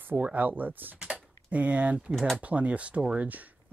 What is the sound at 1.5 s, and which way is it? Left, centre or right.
Speech, right.